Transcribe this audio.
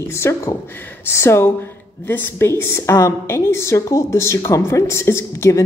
Circle. So this base, any circle, the circumference is given